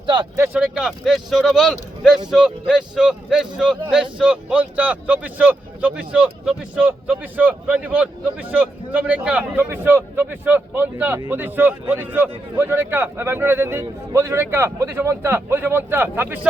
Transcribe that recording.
150 টাকা, 150 ডবল, 150, 150, 150, 150, 50, 2400, 2400, 2400, 2400, 24, 2400 টাকা, 2400, 2450, 2500, 2500, 2500 টাকা, 2500 টাকা, 2550, 2550, 2600।